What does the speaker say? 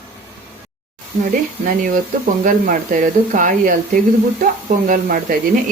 ನೋಡಿ, ನಾನು ಇವತ್ತು ಪೊಂಗಲ್ ಮಾಡ್ತಾ ಇರೋದು. ಕಾಯಿ ಅಲ್ಲಿ ತೆಗೆದ್ಬಿಟ್ಟು ಪೊಂಗಲ್ ಮಾಡ್ತಾ ಇದ್ದೀನಿ.